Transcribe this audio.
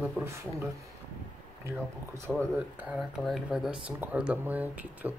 Profunda. Daqui a pouco só vai dar. Caraca, velho, vai dar 5 horas da manhã. O que que eu